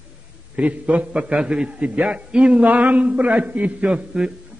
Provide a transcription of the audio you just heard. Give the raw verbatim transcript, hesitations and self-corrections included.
Христос показывает себя и нам, братья и сестры.